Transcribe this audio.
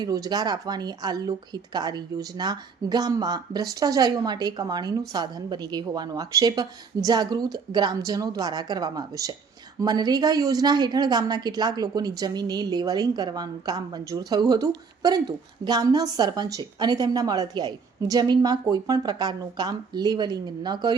રોજગાર આપવાની આ લોકહિતકારી યોજના ગામમાં ભ્રષ્ટાચારીઓ માટે કમાણીનું સાધન બની ગઈ હોવાનો આક્ષેપ જાગૃત ગ્રામજનો દ્વારા કરવામાં આવ્યો છે. મનરેગા યોજના હેઠળ ગામના કેટલાક લોકોની જમીનને લેવલિંગ કરવાનું કામ મંજૂર થયું હતું, પરંતુ ગામના સરપંચે અને તેમના મળતિયાએ જમીનમાં કોઈપણ પ્રકારનું કામ લેવલિંગ ન કર્યું.